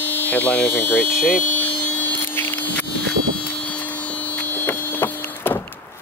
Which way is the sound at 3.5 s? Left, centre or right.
Left.